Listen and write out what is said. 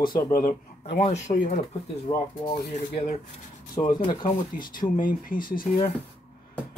What's up, brother? I want to show you how to put this rock wall here together. So it's going to come with these two main pieces here.